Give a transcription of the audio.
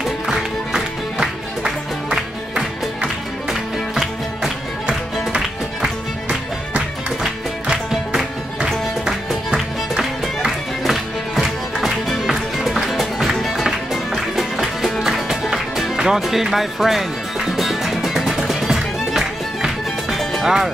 Don't kill my friend. Al.